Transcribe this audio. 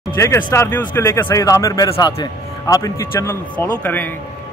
जेके star news के लेकर सैयद आमिर मेरे साथ हैं। आप इनकी चैनल फॉलो करें।